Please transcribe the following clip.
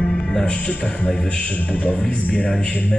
Na szczytach najwyższych budowli zbierali się.